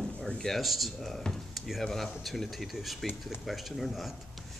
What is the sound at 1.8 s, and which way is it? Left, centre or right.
Speech, centre.